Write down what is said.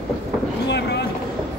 Čuvaj bradu.